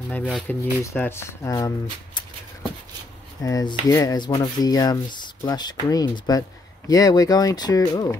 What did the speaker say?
Maybe I can use that as one of the splash screens. But yeah, we're going to, oh,